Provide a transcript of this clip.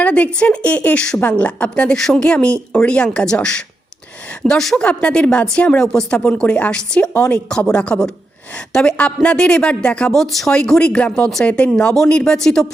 আপনারা দেখছেন এএস বাংলা, আপনাদের সঙ্গে আমি রিয়াঙ্কা যশ। দর্শক, আপনাদের মাঝে আমরা উপস্থাপন করে আসছি অনেক খবরাখবর। তবে আপনাদের এবার দেখাবো ছয়ঘড়ি গ্রাম পঞ্চায়েতের নবনির্বাচিত।